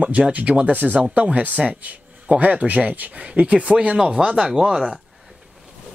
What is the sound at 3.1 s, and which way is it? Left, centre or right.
Speech, right.